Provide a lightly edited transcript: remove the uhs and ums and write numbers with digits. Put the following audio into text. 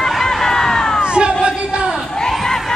Siapa kita?